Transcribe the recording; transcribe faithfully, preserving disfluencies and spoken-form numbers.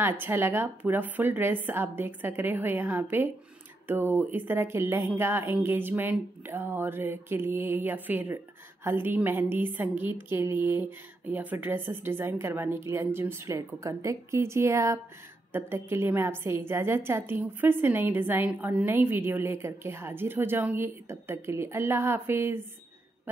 अच्छा लगा। पूरा फुल ड्रेस आप देख सक रहे हो यहाँ पे। तो इस तरह के लहंगा एंगेजमेंट और के लिए या फिर हल्दी मेहंदी संगीत के लिए या फिर ड्रेसेस डिज़ाइन करवाने के लिए अंजुम्स फ्लेयर को कांटेक्ट कीजिए आप। तब तक के लिए मैं आपसे इजाज़त चाहती हूँ। फिर से नई डिज़ाइन और नई वीडियो लेकर के हाजिर हो जाऊँगी। तब तक के लिए अल्लाह हाफिज़।